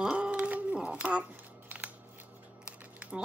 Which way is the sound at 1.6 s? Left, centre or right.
Right.